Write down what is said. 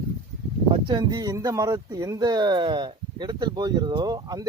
பச்சந்தி எந்த மரத்து எந்த இடத்தில் போகிறதோ அந்த